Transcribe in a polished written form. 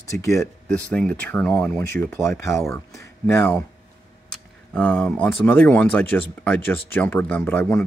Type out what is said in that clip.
To get this thing to turn on once you apply power. Now, on some other ones, I just jumpered them, but I wanted